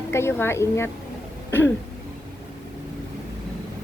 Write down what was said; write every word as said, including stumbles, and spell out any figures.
Kayo ha, ingat.